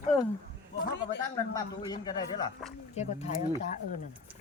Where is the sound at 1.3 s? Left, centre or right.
Centre.